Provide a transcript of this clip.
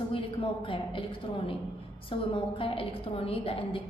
سوي لك موقع إلكتروني، سوي موقع إلكتروني إذا عندك.